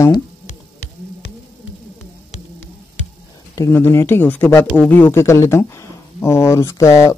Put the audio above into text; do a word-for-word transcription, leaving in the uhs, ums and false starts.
हूँ टेक्नो दुनिया, ठीक है। उसके बाद वो भी ओके कर लेता हूँ और उसका।